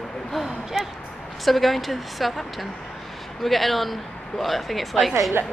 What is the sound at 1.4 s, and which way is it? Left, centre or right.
A man's voice, centre.